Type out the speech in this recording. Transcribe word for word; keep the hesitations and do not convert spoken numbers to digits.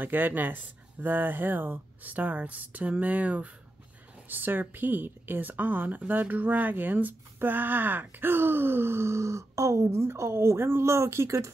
My goodness, the hill starts to move. Sir Pete is on the dragon's back. Oh no, and look, he could